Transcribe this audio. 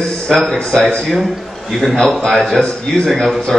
Stuff excites you, you can help by just using open source.